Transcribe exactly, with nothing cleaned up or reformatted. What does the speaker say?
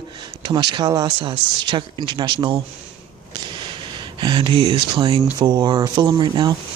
Tomáš Kalas, a Czech international, and he is playing for Fulham right now.